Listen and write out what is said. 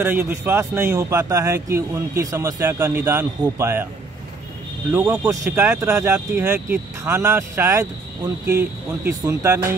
ये विश्वास नहीं हो पाता है कि उनकी समस्या का निदान हो पाया। लोगों को शिकायत रह जाती है कि थाना शायद उनकी सुनता नहीं।